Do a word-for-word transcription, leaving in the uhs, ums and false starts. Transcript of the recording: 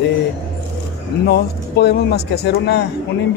Eh, no podemos más que hacer una, una invitación.